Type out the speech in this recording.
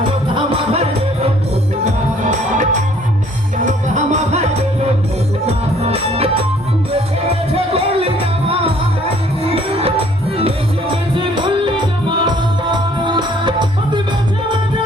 মাথায় গেল মাথায় গেল বেছে বেছে করলি জামাই, বেছে বেছে করলি জামাই, বেছে বেছে।